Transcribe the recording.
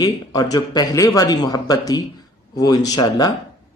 और जो पहले वाली मोहब्बत थी वो इंशाअल्लाह।